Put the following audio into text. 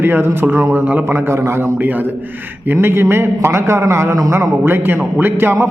தெரியாதுன்னு சொல்கிறவங்கனால பணக்காரன் ஆக முடியாது. என்றைக்குமே பணக்காரன் ஆகணும்னா நம்ம உழைக்கணும். உழைக்காமல்.